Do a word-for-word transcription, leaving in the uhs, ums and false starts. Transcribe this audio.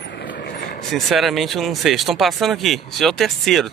Sinceramente eu não sei. Estão passando aqui. Esse é o terceiro.